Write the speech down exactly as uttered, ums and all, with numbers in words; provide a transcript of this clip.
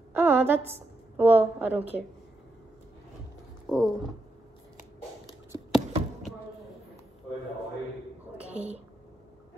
Oh, that's, well, I don't care. Ooh. Okay.